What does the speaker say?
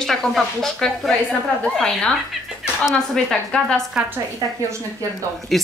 Taką papużkę, która jest naprawdę fajna. Ona sobie tak gada, skacze i takie różne pierdołki. I